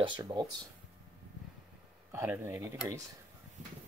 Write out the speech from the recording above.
Adjuster bolts, 180 degrees.